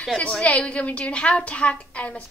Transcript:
So today we're going to be doing how to hack MS.